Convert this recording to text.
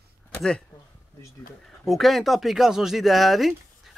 زيد. جديدة. وكاين tapis gazon جديدة هذه.